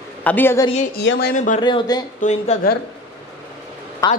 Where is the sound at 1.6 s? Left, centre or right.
Centre.